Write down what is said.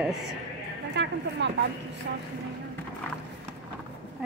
Yes. I think I can put my barbecue sauce in there.